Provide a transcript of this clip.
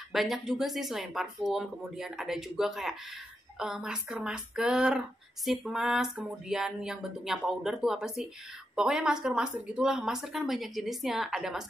Banyak juga sih selain parfum, kemudian ada juga kayak masker-masker, sheet mask, kemudian yang bentuknya powder tuh apa sih? Pokoknya masker-masker gitulah. Masker kan banyak jenisnya. Ada masker